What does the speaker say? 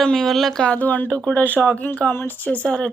మీ వల్ల కాదు అంటూ కూడా షాకింగ్ కామెంట్స్ చేశారట.